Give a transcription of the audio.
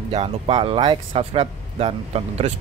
Jangan lupa like, subscribe, dan tonton terus.